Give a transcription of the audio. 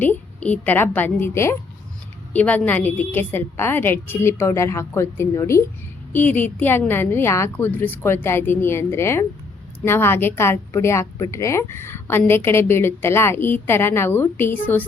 ಈ ಥರ ಬಂದಿದೆ. ಇವಾಗ ನಾನು ಇದಕ್ಕೆ ಸ್ವಲ್ಪ red chilli powder ಹಾಕ್ಕೊಳ್ತೀನಿ ನೋಡಿ. ಈ ರೀತಿಯಾಗಿ ನಾನು ಯಾಕೆ ಉದುರಿಸ್ಕೊಳ್ತಾ ಇದ್ದೀನಿ ಅಂದರೆ, ನಾವು ಹಾಗೆ ಖಾರದ ಪುಡಿ ಹಾಕ್ಬಿಟ್ರೆ ಒಂದೇ ಕಡೆ ಬೀಳುತ್ತಲ್ಲ, ಈ ಥರ ನಾವು ಟೀ ಸೋಸ್.